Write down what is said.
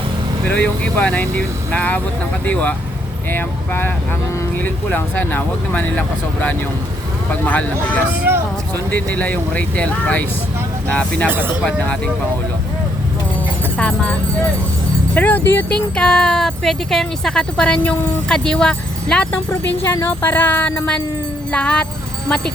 Pero yung iba na hindi naabot ng Kadiwa, eh ang hiling ko lang sana, wag naman nilang pasobrahan yung pagmahal ng bigas. Sundin nila yung retail price na pinapatupad ng ating Pangulo. Oh, tama. Pero do you think pwede kayang isakatuparan yung Kadiwa lahat ng probinsya, no, para naman lahat?